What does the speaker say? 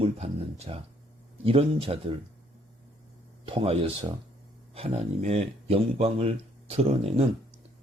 받는 자, 이런 자들 통하여서 하나님의 영광을 드러내는.